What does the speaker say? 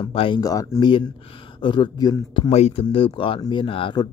បែងក៏អត់មាន រថយន្តថ្មីទំនើបក៏អត់មាន អារថ។